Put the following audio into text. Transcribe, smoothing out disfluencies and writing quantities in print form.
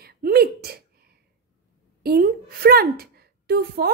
Meet in front to form.